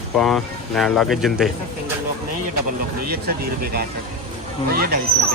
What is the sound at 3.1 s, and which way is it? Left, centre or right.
Speech, right.